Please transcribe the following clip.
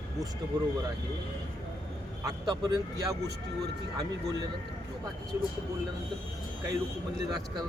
गोष्ट बरोबर आहे. आत्तापर्यंत या गोष्टीवरती आम्ही बोलल्यानंतर किंवा बाकीचे लोक बोलल्यानंतर काही लोक म्हणले राजकारण.